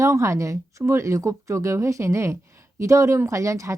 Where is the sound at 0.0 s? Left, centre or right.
Right.